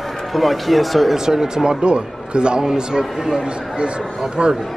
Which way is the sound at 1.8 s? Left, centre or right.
Right.